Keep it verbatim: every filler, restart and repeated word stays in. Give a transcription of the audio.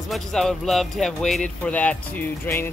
As much as I would have loved to have waited for that to drain.